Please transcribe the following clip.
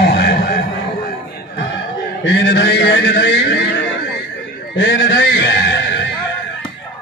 ایہہ نہیں، ایہہ نہیں، ایہہ نہیں۔